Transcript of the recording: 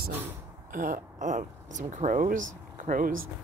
Some crows. Crows.